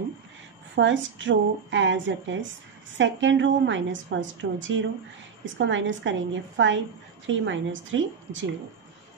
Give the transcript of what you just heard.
First row as it is, second row minus first row 0, इसको minus करेंगे 5, 3 minus 3 0।